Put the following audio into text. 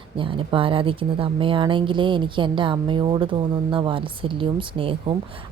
ഞാനിപ്പോൾ ആരാധിക്കുന്നത് അമ്മയാണെങ്കിലേ എനിക്ക് എന്റെ അമ്മയോട് തോന്നുന്ന വാത്സല്യവും സ്നേഹവും.